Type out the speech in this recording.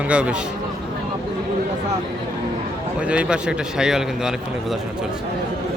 সংখ্যাও বেশি। ওই যে ওই পাশে একটা শাহিওয়াল কিন্তু অনেকক্ষণ বোঝাশোনা চলছে।